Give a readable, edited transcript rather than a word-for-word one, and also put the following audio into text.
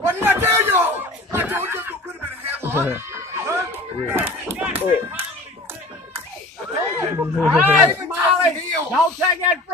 What did I tell y'all? I told you I was gonna put him in a headlock. Huh? All right, Smiley. Don't take that.